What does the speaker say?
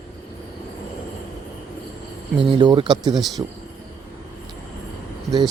Mini lorry കത്തി നശിച്ചു.